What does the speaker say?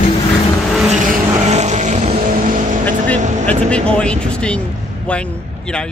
It's a bit more interesting when, you know,